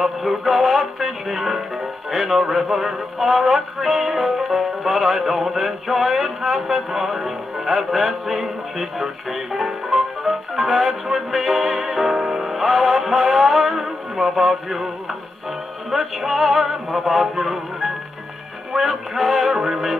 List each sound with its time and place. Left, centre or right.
0.0 s music: centre
15.9 s music: centre